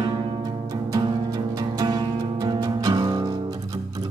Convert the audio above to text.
(no speech)